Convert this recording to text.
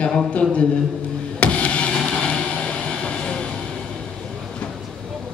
40 ans de.